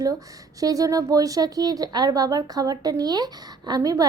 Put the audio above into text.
সেই জন্য বৈশাখীর আর বাবার খাবারটা নিয়ে আমি।